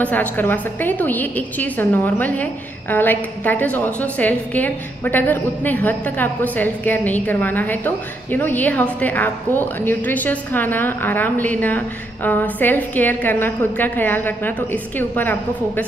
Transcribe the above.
Massage करवा सकते हैं। तो ये एक चीज़ नॉर्मल है, like that is also self care. But अगर उतने हद तक आपको सेल्फ केयर नहीं करवाना है तो ये हफ्ते आपको न्यूट्रिशियस खाना, आराम लेना, सेल्फ केयर करना, खुद का ख्याल रखना, तो इसके ऊपर आपको फोकस।